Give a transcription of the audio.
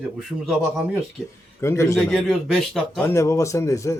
Kuşumuza bakamıyoruz ki. Günde Göndereceksin abi. geliyoruz 5 dakika. Anne baba sendeyse.